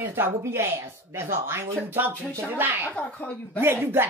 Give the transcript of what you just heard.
And start whooping your ass. That's all. I ain't gonna even talk to you because you're lying. I gotta call you back. Yeah, you got.